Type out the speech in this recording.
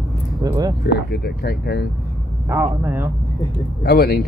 What? Corrected that crank turn. Oh, now. I wasn't even.